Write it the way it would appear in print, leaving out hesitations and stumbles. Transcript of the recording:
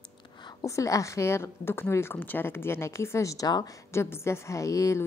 وفي الأخير دوك نوري لكم التشارك ديالنا كيفاش جا بزاف هايل.